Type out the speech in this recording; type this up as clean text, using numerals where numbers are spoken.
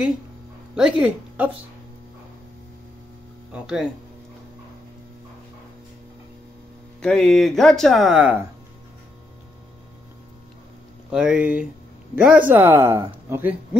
Likey, ups. Okay. Kay Gacha. Kay Gaza. Okay.